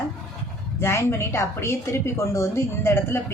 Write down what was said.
Join பண்ணிவிட்டு அப்படியே திருப்பி கொண்டு வந்து இந்த இடத்துல இப்படி.